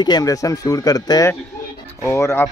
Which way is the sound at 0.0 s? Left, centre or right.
Left.